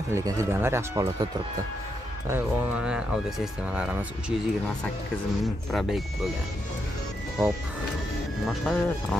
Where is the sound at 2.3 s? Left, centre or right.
Centre.